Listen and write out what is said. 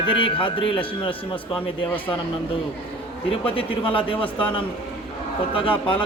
కదిరి ఖాద్రి లక్ష్మీ నరసింహస్వామి దేవస్థానం నందు తిరుపతి తిరుమల దేవస్థానం కొత్తగా.